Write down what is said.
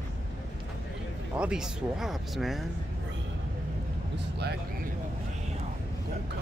All these swaps, man. We slacking.